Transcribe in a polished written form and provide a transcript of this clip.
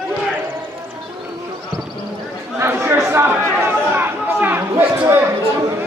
Quick to him.